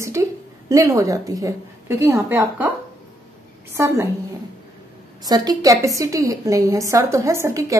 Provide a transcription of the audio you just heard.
नील हो जाती है, क्योंकि यहाँ पे आपका सर नहीं है, सर की कैपेसिटी नहीं है। सर तो है, सर की।